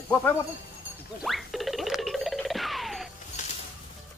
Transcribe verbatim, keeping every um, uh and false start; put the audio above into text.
Bua, bua, bua.